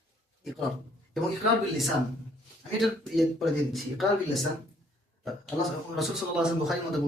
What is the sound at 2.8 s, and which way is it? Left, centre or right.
Speech, centre.